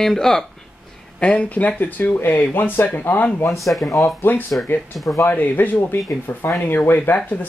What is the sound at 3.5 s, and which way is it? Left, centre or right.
Speech, centre.